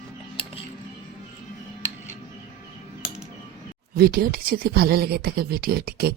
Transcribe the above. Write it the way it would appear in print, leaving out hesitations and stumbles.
ভিডিওটি যদি ভালো লেগে থাকে ভিডিওটিকে।